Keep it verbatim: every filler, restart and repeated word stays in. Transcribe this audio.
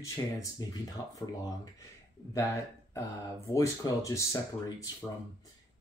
Chance, maybe not for long, that uh, voice coil just separates from